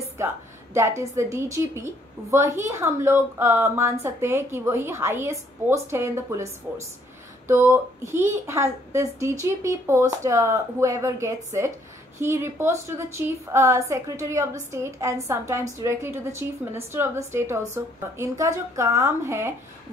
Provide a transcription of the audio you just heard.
का, that is the DGP, वही हम लोग मान सकते हैं कि वही हाईएस्ट पोस्ट है in the police force. तो he has this DGP post, whoever gets it, he reports to the chief secretary of the state and sometimes directly to the chief minister of the state also. इनका जो काम है।